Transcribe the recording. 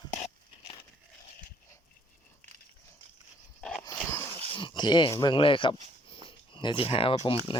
เทเบิ่งเลยครับ เดี๋ยวสิหาว่าผมนะ